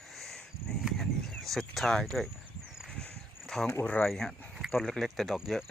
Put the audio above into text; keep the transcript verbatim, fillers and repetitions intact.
นี่อันนี้สุดท้ายด้วย ทองอุไรฮะต้นเล็ก ๆ แต่ดอกเยอะ